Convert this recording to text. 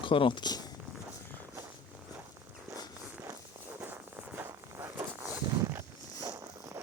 Короткий.